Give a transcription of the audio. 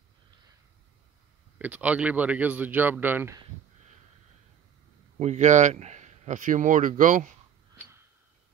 It's ugly, but it gets the job done. We got a few more to go.